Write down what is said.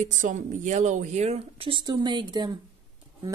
With some yellow here, just to make them.